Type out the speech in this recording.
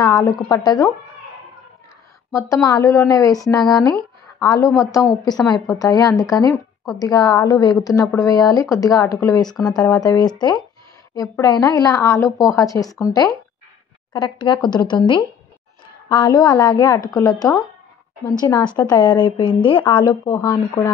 ఆలుకు పట్టదు. మొత్తం ఆలులోనే వేసినా కానీ ఆలు మొత్తం ఉప్పిసం అయిపోతాయి. అందుకని కొద్దిగా ఆలు వేగుతున్నప్పుడు వేయాలి, కొద్దిగా అటుకులు వేసుకున్న తర్వాత వేస్తే ఎప్పుడైనా ఇలా ఆలు పోహా చేసుకుంటే కరెక్ట్గా కుదురుతుంది. ఆలు అలాగే అటుకులతో మంచి నాస్తా తయారైపోయింది. ఆలు పోహా అని కూడా.